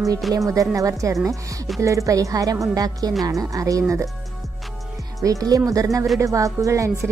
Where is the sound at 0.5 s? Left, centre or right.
Right.